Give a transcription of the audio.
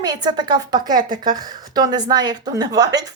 І це така в пакетиках. Хто не знає, хто не варить.